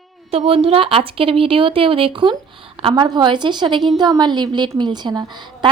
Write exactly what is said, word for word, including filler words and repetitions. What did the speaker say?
তো বন্ধুরা, আজকের ভিডিওতেও দেখুন আমার ভয়েসের সাথে কিন্তু আমার লিফলেট মিলছে না। তার।